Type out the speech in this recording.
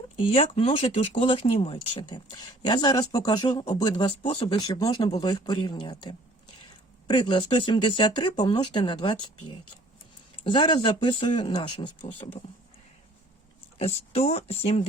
І як множити у школах Німеччини. Я зараз покажу обидва способи, щоб можна було їх порівняти. Приклад: 173 помножити на 25. Зараз записую нашим способом. 170.